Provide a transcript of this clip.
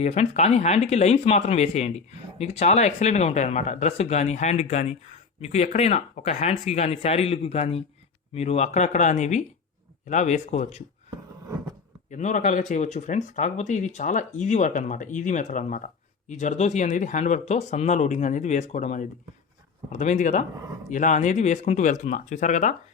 Friends. కానీ హ్యాండ్కి lines మాత్రం వేసేయండి, మీకు చాలా ఎక్సలెంట్గా ఉంటాయి అన్నమాట. డ్రెస్కి కానీ హ్యాండ్కి కానీ మీకు ఎక్కడైనా ఒక హ్యాండ్స్కి కానీ శారీలకి కానీ మీరు అక్కడక్కడ అనేవి ఇలా వేసుకోవచ్చు. ఎన్నో రకాలుగా చేయవచ్చు ఫ్రెండ్స్. కాకపోతే ఇది చాలా ఈజీ వర్క్ అనమాట, ఈజీ మెథడ్ అనమాట. ఈ జర్దోసి అనేది హ్యాండ్ వర్క్తో సన్న లోడింగ్ అనేది వేసుకోవడం అనేది అర్థమైంది కదా. ఇలా అనేది వేసుకుంటూ వెళ్తున్నా, చూసారు కదా.